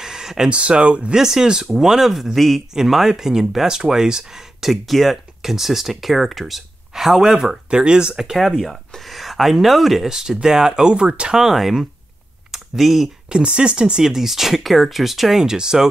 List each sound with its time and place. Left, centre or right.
0.0 s a sound: centre
0.5 s speech: right
1.1 s speech: centre
2.7 s speech: centre
8.2 s speech: centre
8.5 s speech: centre
10.0 s speech: centre
11.3 s speech: centre
12.4 s a sound: centre
13.3 s speech: right
14.0 s speech: centre
15.4 s speech: centre